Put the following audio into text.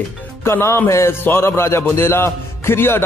का नाम है सौरभ राजा बुंदेला खिरिया।